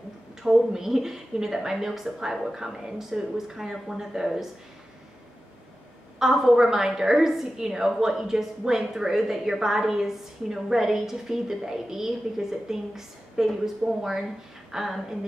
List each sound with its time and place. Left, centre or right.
0.4 s a woman's voice: centre
6.1 s a woman's voice: centre
14.7 s a sound: centre